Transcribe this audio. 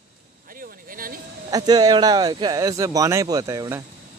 त्यो एउटा यसो भनाइ पो हो त एउटा।